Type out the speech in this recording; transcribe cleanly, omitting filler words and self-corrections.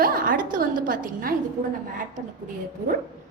அடுத்து வந்து பார்த்திங்கன்னா இது கூட நம்ம ஆட் பண்ணக்கூடிய பொருள்.